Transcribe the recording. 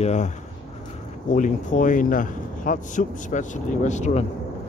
Boiling Point Hot Soup Specialty Restaurant.